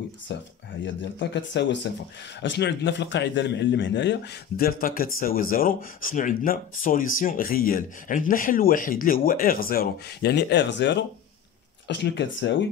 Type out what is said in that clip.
صفر. ها هي دلتا كتساوي صفر. اشنو عندنا في القاعدة المعلم هنايا؟ دلتا كتساوي zéro. شنو عندنا؟ Solution réelle. عندنا حل وحيد اللي هو R zéro، يعني R zéro اشنو كتساوي؟